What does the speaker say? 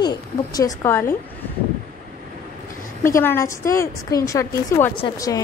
Book చేసుకోవాలి. మీకు ఏమైనా నచ్చితే స్క్రీన్ షాట్ తీసి వాట్సాప్ చేయండి.